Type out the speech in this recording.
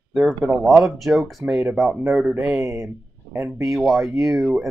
There have been a lot of jokes made about Notre Dame and BYU.